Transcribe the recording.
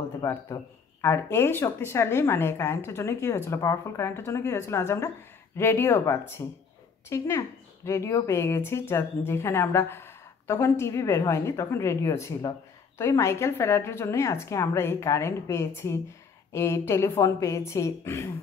বলতে পারতো। আর এই শক্তিশালী মানে কারেন্টের জন্য কী হয়েছিল, পাওয়ারফুল কারেন্টের জন্য কী হয়েছিল, আজ আমরা রেডিও পাচ্ছি, ঠিক না? রেডিও পেয়ে গেছি, যেখানে আমরা তখন টিভি বের হয়নি, তখন রেডিও ছিল। তো এই মাইকেল ফ্যারাডের জন্যই আজকে আমরা এই কারেন্ট পেয়েছি, এই টেলিফোন পেয়েছি।